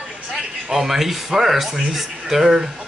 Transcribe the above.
Oh man, he's first and he's third.